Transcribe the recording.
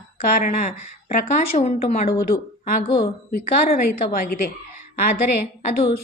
ಕಾರಣ ಪ್ರಕಾಶ ಉಂಟು ಮಾಡುವುದು ಹಾಗೂ ವಿಕಾರರಹಿತವಾಗಿದೆ. ಆದರೆ ಅದು.